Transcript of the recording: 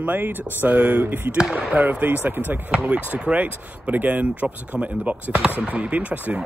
Made. So if you do want a pair of these, they can take a couple of weeks to create, but again, drop us a comment in the box if it's something you'd be interested in.